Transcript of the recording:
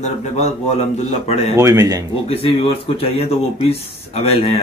अंदर अपने पास वो अल्हम्दुलिल्लाह पड़े हैं, वो भी मिल जाएंगे। वो किसी व्यूअर्स को चाहिए तो वो पीस अवेल हैं।